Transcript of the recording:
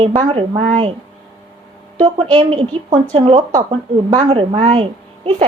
งบ้างหรือไม่ ตัวคุณเองมีอิทธิพลเชิงลบต่อคนอื่นบ้างหรือไม่ นิสัย